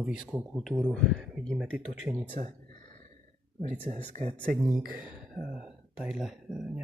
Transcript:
Konovískou kulturu. Vidíme ty točenice, velice hezké cedník, tadyhle.